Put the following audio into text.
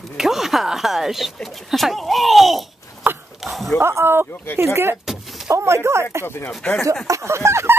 Gosh. Oh! Uh-oh. He's gonna. Oh my God. Perfecto, señor. Perfecto.